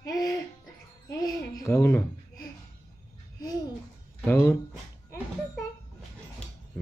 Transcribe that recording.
काऊन काऊन?